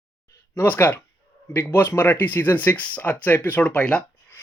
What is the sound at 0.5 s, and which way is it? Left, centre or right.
Speech, left.